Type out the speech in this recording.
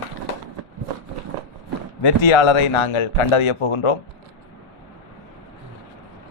வெற்றியாளரை நாங்கள் கண்டறிய போகின்றோம்.